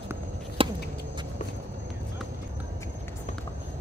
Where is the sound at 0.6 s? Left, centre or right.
Right.